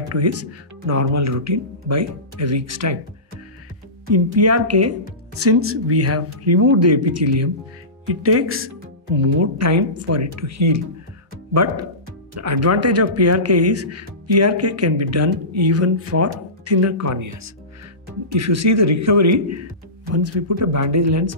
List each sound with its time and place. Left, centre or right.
0.1 s speech: right
4.1 s speech: right
9.6 s speech: right